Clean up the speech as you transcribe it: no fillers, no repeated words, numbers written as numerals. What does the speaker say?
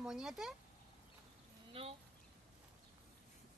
Moñete? No.